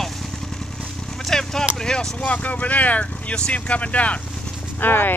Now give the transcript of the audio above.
I'm gonna take the top of the hill, so walk over there and you'll see him coming down. All right.